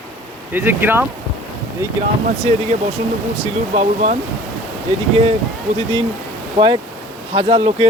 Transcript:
এই যে গ্রাম, এই গ্রাম আছে এদিকে বসন্তপুর, সিলুট, বাবুরবান। এদিকে প্রতিদিন কয়েক হাজার লোকের।